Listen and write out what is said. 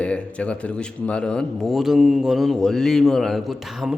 제가 드리고 싶은 말은 모든 거는 원리만 알고 다 하면.